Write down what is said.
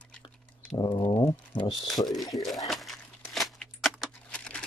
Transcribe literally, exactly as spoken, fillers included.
So let's see here.